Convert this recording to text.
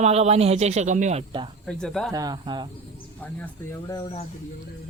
माका पाणी ह्याच्यापेक्षा कमी वाटता. खायचं आता. हा हा. पाणी असतं एवढा एवढा तरी एवढा.